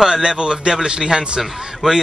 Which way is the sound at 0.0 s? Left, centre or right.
Right.